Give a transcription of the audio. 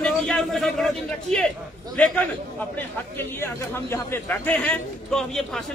दिया, उनके लिए बड़ा दिन रखिए, लेकिन अपने हक के लिए अगर हम यहाँ पे बैठे हैं तो हम ये भाषण।